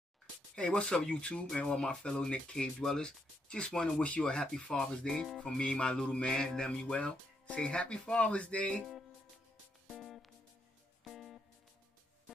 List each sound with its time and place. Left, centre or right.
0.6 s speech: left
9.9 s music: centre